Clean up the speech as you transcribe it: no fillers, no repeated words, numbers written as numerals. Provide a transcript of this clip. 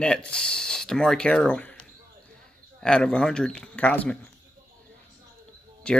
Nets, DeMarre Carroll out of 100, Cosmic.